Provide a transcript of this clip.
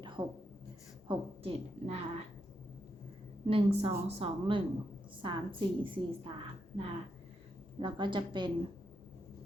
6 6 7 นะคะ 1221 3443 นะคะ แล้วก็จะเป็น